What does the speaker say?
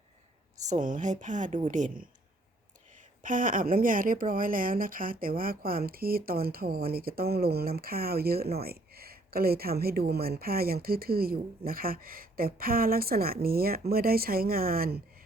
ส่งให้ผ้าดูเด่น ผ้าอาบน้ำยาเรียบร้อยแล้วนะคะ แต่ว่าความที่ตอนทอนี่จะต้องลงน้ำข้าวเยอะหน่อย ก็เลยทำให้ดูเหมือนผ้ายังทื่อๆอยู่นะคะ แต่ผ้าลักษณะนี้เมื่อได้ใช้งาน